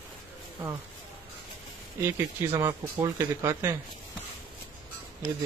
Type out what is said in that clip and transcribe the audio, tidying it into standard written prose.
हाँ, एक एक चीज़ हम आपको खोल के दिखाते हैं। ये।